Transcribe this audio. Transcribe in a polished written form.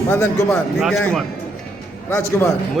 Madan Kumar, நீங்க? ராஜ்குமார். ராஜ்குமார்.